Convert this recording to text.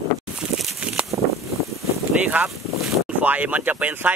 นี่ครับ ไฟมันจะเป็นไส้